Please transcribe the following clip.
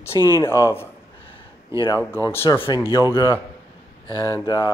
Routine of, you know, going surfing, yoga, and